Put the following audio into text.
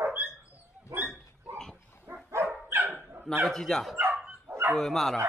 拿个机架，各位蚂蚱。